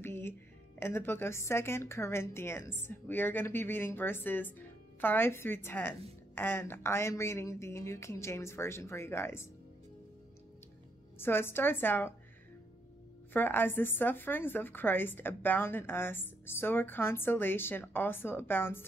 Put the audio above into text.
Be in the book of 2 Corinthians. We are going to be reading verses 5 through 10, and I am reading the New King James Version for you guys. So it starts out, "For as the sufferings of Christ abound in us, so our consolation also abounds.